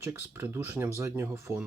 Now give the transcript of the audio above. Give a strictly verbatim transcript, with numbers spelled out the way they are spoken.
З придушенням заднього фону.